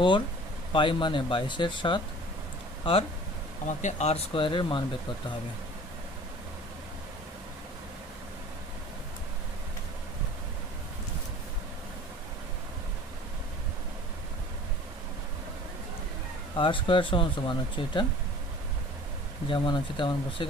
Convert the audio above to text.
4 পাই মানে 22-এর 7, আর আমাকে আর স্কোয়ারের মান বের করতে হবে। আর স্কোয়ার সমান সমান হচ্ছে এটা যেমন আছে তেমন বসে।